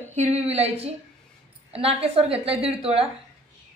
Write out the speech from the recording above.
हिरवी विलायची, नाकेश्वर घेतलाय 1.5 तोळा.